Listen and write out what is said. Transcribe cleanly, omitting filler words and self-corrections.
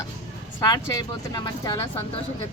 Start చేయబోతున్నామని చాలా సంతోషంగా.